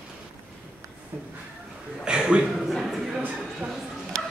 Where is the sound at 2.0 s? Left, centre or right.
Centre.